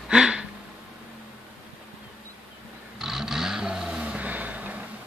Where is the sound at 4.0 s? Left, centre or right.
Right.